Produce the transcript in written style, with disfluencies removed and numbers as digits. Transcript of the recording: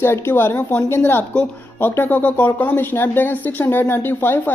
Set के बारे में। फोन के अंदर आपको ऑक्टा का क्वालकॉम स्नैपड्रैगन 695।